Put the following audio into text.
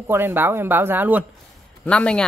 Con em báo giá luôn 50.000.